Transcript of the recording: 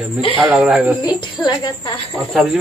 मीठा लग रहा है, मीठ लगा था। और सब्जी।